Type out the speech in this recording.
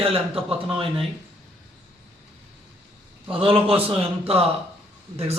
ఎంత పతనమైనాయి, పదవుల కోసం ఎంత.